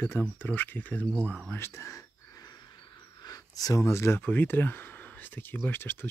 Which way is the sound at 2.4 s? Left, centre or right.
Left.